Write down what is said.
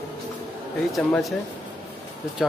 यही चम्मच है जो।